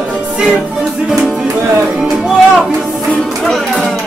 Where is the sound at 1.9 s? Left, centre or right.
Centre.